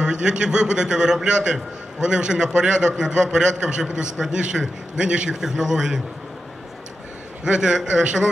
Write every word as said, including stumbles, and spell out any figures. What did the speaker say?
Які ви будете виробляти, вони вже на порядок, на два порядки вже будуть складніші нинішніх технологій. Знаєте, шановні.